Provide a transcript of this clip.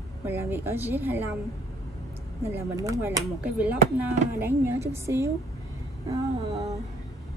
Mình làm việc ở GS25 nên là mình muốn quay lại một cái vlog nó đáng nhớ chút xíu. Nó.